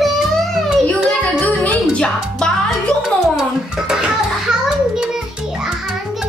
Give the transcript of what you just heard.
You're gonna do ninja. Bayong. How I'm gonna.